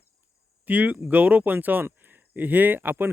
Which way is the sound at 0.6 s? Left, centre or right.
Right.